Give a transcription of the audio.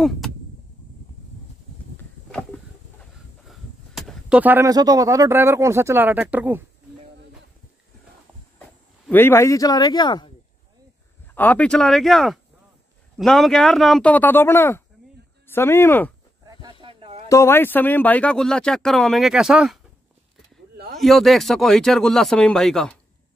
तो थारे में से तो बता दो ड्राइवर कौन सा चला रहा ट्रैक्टर को? वही भाई जी चला रहे क्या? आप ही चला रहे क्या? नाम क्या यार, नाम तो बता दो अपना। समीम। तो भाई समीम भाई का गुल्ला चेक करवाएंगे कैसा, यो देख सको हिचर गुल्ला समीम भाई का।